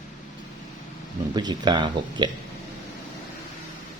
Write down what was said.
1 พฤศจิกา67